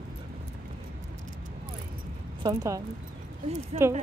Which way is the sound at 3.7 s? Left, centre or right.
Right.